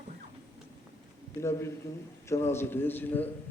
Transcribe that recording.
Yine bir gün cenazedeyiz. Yine.